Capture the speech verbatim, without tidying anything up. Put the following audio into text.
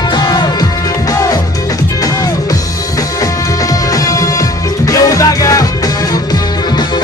Yo, Daga.